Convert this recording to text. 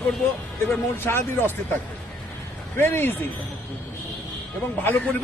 করবো, দেখবেন মন সারাদিন অস্থির থাকবে। ভেরি ইজি এবং ভালো পরিবেশ।